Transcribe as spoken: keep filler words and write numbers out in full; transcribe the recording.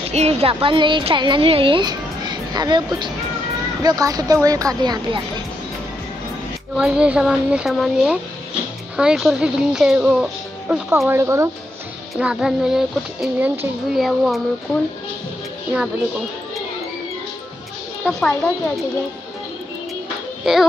ये जापान नहीं, चाइना भी नहीं है। यहाँ पे कुछ जो खा सकते वही खाते हैं यहाँ पे। यहाँ पे और ये सब हमने सामान लिया है। हाँ, ये थोड़ी सी ड्रिंक है वो उसको अवॉइड करो। यहाँ पे मैंने कुछ इंडियन चीज़ भी लिया, वो अमूल कूल। यहाँ पे देखो तो फ़ायदा क्या है तुझे?